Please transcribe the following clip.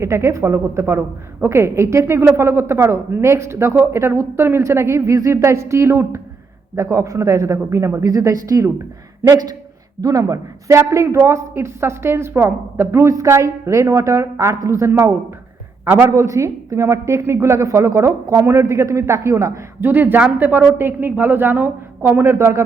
এটাকে ফলো করতে পারো। ওকে, এই টেকনিকগুলো ফলো করতে পারো। নেক্সট দেখো, এটার উত্তর মিলছে নাকি? Visit the still wood. দেখো, অপশনে তাই আছে, দেখো, B number, visit the still wood. Next 2 number, sapling draws its sustenance from the blue sky, rain water, earth loosened mud. আবার বলছি, তুমি আমার টেকনিকগুলোকে ফলো করো, কমনের দিকে তুমি তাকিও না। যদি জানতে পারো, টেকনিক ভালো জানো, কমনের দরকার।